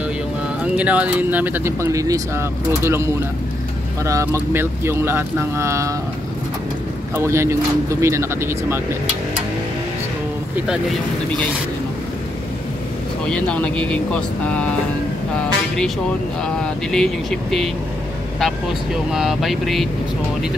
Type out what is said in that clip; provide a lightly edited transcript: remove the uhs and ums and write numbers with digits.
Yung ang ginawa din namin natin panglinis, krudo lang muna para mag-melt yung lahat ng tawag niyan, yung dumi na nakadikit sa magnet. So makita nyo yung dumi guys, ano. So yan ang nagiging cause ng vibration, delay yung shifting, tapos yung vibrate. So dito